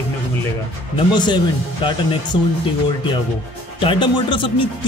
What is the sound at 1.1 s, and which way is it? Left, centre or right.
Speech, centre.